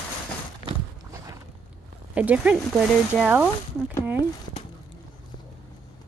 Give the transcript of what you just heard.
A different glitter gel. Okay.